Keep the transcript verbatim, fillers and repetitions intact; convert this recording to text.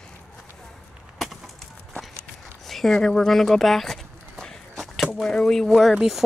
Here, we're gonna go back to where we were before.